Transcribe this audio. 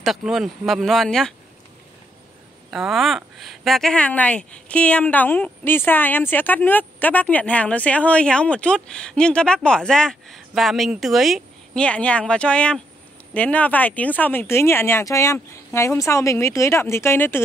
Tật luôn, mầm non nhá. Đó. Và cái hàng này khi em đóng đi xa em sẽ cắt nước. Các bác nhận hàng nó sẽ hơi héo một chút, nhưng các bác bỏ ra và mình tưới nhẹ nhàng vào cho em. Đến vài tiếng sau mình tưới nhẹ nhàng cho em. Ngày hôm sau mình mới tưới đậm thì cây nó từ.